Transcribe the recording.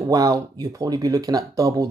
Wow, you'll probably be looking at double.